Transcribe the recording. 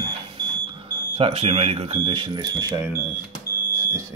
It's actually in really good condition, this machine. It's